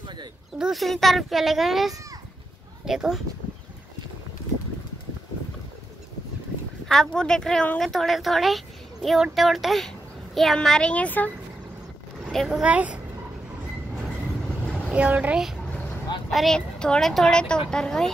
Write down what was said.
दूसरी तरफ चले गए। देखो आपको देख रहे होंगे थोड़े थोड़े ये उड़ते उड़ते, ये हमारे ही हैं सब। देखो गाइस ये उड़ रहे, अरे थोड़े थोड़े तो उतर गए।